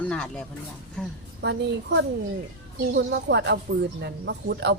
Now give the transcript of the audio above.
ำนาจแล้วเพิ่นว่า ค่ะ วันนี้คนผู้เพิ่นมาขวดเอาปืนนั่นมาขุดเอา